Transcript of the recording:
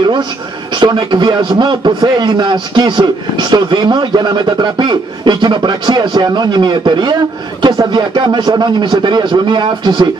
Στον εκβιασμό που θέλει να ασκήσει στο Δήμο για να μετατραπεί η κοινοπραξία σε ανώνυμη εταιρεία και σταδιακά μέσω ανώνυμης εταιρείας με μια αύξηση.